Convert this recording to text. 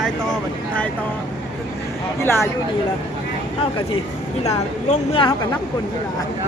ายต่อบัดนี้ถ่ายต่อ อีหลาอยู่นี่ล่ะเฮาก็สิอีหลาลงเมื่อเฮาก็นำคนอีหลา